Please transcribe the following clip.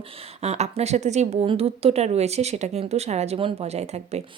আপনার সাথে যে বন্ধুত্বটা রয়েছে সেটা কিন্তু সারা জীবন বজায় থাকবে।